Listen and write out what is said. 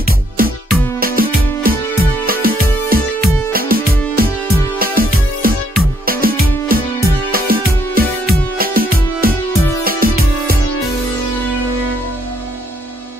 (no speech)